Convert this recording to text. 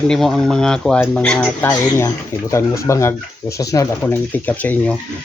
Nimo ang mga kuan, mga tae niya, ibutang nimo sa bangag. So, sa sunod ako nang i-pick up sa inyo.